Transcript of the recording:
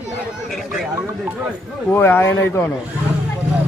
কই আয় নাই তো।